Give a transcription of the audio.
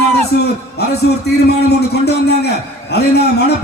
அரசு ஒரு தீர்மானம் ஒன்று கொண்டு வந்தாங்க. அதை நான்.